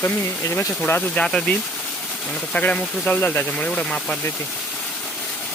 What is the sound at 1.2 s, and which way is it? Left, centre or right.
Speech, centre.